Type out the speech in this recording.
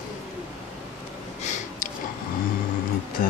Это.